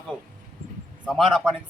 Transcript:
సమాన పనికి.